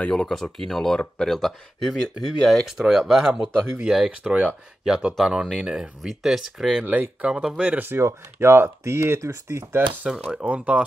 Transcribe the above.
Julkaisu Kino Lorberilta. Hyviä ekstroja, vähän mutta hyviä ekstroja. Ja tota no niin, widescreen leikkaamaton versio. Ja tietysti tässä on taas.